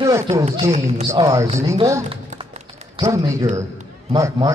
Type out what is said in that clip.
Director is James R. Zaninga. Drum major Mark.